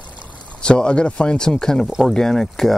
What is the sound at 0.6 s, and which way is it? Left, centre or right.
Speech, left.